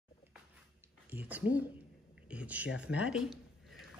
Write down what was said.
It's me, it's Chef Maddie.